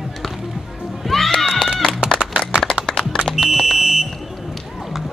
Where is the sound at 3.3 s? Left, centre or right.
Centre.